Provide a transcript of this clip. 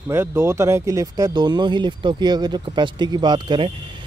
भैया दो तरह की लिफ्ट है, दोनों ही लिफ्टों की अगर जो कैपेसिटी की बात करें।